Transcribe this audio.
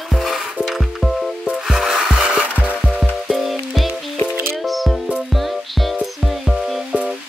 But you make me feel so much, it's making.